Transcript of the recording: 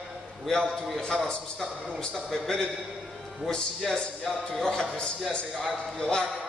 ويالتو يخلص مستقبله ومستقبل بلده. هو السياسي يالتو يوحد في السياسة يعاد يظاهر.